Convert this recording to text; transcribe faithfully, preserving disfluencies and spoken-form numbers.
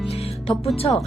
덧붙여.